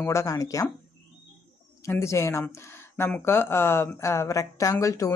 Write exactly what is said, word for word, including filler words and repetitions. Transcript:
കൂടെ കാണിക്കാം. എന്ത് ചെയ്യണം? നമുക്ക് റെക്റ്റാങ്കിൾ ടു.